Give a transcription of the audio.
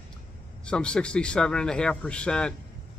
Some 67.5%